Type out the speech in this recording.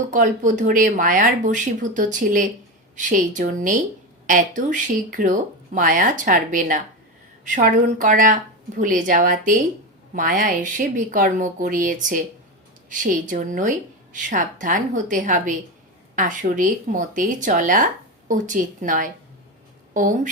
কল্প ধরে মায়ার বশীভূত ছিলে, সেই জন্যেই এত শীঘ্র মায়া ছাড়বে না। স্মরণ করা ভুলে যাওয়াতেই মায়া এসে বিকর্ম করিয়েছে। সেই জন্যই সাবধান হতে হবে, আসরিক মতে চলা উচিত নয়। ওম।